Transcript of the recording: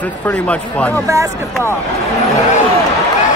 It's pretty much fun. Go basketball. Yeah.